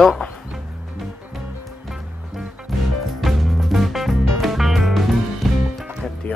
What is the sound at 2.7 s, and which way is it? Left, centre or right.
Music, centre.